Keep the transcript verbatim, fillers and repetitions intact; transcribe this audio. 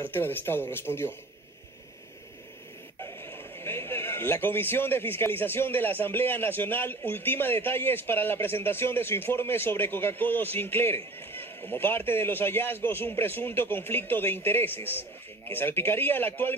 Cartera de Estado respondió. La Comisión de Fiscalización de la Asamblea Nacional ultima detalles para la presentación de su informe sobre Coca-Codo Sinclair. Como parte de los hallazgos, un presunto conflicto de intereses que salpicaría al actual